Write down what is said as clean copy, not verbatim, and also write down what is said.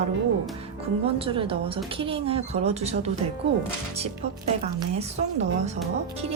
바로 군번줄을 넣어서 키링을 걸어주셔도 되고 지퍼백 안에 쏙 넣어서.